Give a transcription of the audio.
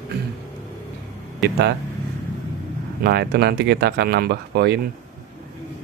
Kita. Nah, itu nanti kita akan nambah poin.